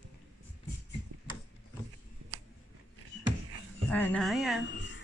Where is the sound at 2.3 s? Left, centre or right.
Right.